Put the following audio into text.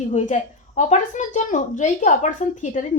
হয়ে যায়। অপারেশনের জন্য জয়ীকে অপারেশন থিয়েটারে।